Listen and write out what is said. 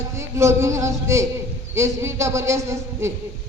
Globin असते, HbSS असते.